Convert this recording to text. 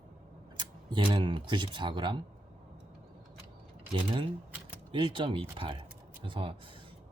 얘는 94g, 얘는 1.28. 그래서